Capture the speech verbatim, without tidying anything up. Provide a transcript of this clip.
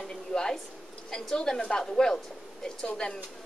U Is and told them about the world. It told them.